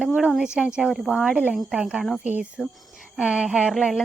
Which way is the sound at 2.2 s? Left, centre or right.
Right.